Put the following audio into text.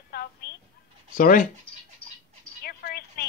Help me? Sorry? Your first name.